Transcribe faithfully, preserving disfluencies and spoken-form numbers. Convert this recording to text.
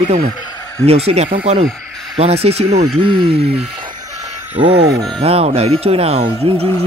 Bê tông này. Nhiều xe đẹp lắm con ơi. Toàn là xe xịn thôi. Ô, nào đẩy đi chơi nào. Jun jun.